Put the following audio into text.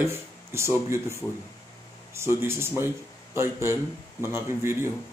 Life is so beautiful. So this is my title ng aking video.